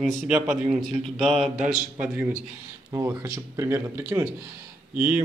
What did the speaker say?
На себя подвинуть или туда дальше подвинуть. Вот, хочу примерно прикинуть. И